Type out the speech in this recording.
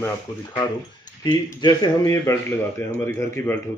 मैं आपको दिखा दूं कि जैसे हम ये बेल्ट लगाते हैं, हमारे घर की बेल्ट होती।